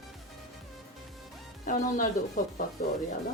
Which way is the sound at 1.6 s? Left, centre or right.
Left.